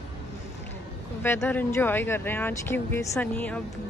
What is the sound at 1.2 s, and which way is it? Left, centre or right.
Speech, centre.